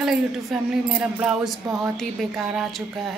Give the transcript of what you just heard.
Hello YouTube family, मेरा blouse बहुत ही बेकार आ चुका है।